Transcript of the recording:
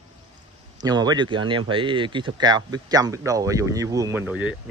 Nhưng mà với điều kiện anh em phải kỹ thuật cao, biết chăm biết đồ, ví dụ như vườn mình đồ vậy.